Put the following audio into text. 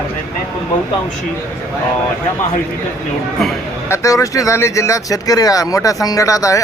येत नाही, पण बहुतांशी ह्या महायुतीतच निवडणूक. अतिवृष्टी झाली, जिल्ह्यात शेतकरी मोठ्या संकटात आहे.